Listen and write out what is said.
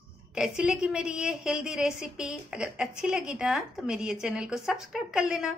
कैसी लगी मेरी ये हेल्दी रेसिपी? अगर अच्छी लगी ना तो मेरी ये चैनल को सब्सक्राइब कर लेना।